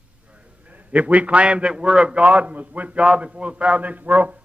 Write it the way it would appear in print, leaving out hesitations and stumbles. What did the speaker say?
If we claim that we're of God and was with God before the foundation of the world,